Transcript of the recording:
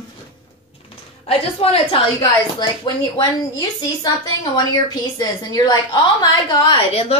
I just want to tell you guys, like, when you see something on one of your pieces and you're like, oh my God, it looks